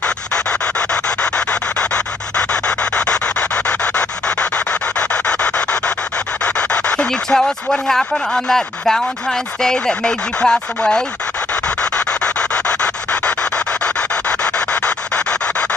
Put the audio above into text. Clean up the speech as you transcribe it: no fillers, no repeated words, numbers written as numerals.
Can you tell us what happened on that Valentine's Day that made you pass away?